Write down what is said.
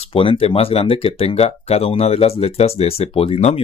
Exponente más grande que tenga cada una de las letras de ese polinomio.